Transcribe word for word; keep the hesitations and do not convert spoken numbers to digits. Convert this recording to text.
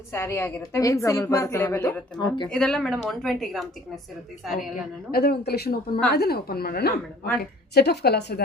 ಸ್ಯಾರಿ ಆಗಿರುತ್ತೆ. ಏನ್ ಗ್ರಾಮಲ್ಲಿ ಬರುತ್ತೆ ಲೆವೆಲ್ ಇರುತ್ತೆ madam. ಇದೆಲ್ಲ madam one twenty gram thickness ಇರುತ್ತೆ ಈ ಸ್ಯಾರಿ ಎಲ್ಲ ನಾನು. ಅದ್ರ ಒಂದು ಕಲೆಕ್ಷನ್ ಓಪನ್ ಮಾಡಿ, ಅದನ್ನೇ ಓಪನ್ ಮಾಡೋಣ. Set of colours ಇದೆ.